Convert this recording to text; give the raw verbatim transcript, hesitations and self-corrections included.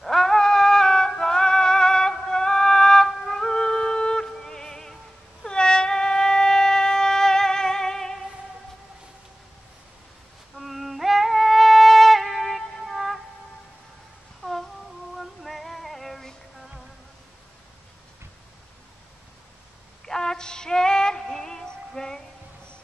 Above the fruited plain, America, oh America, God shed His grace.